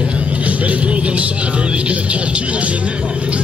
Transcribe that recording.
Better grow them sideburns, he's got a tattoo on your neck.